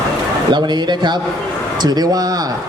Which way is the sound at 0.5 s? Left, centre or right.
Right.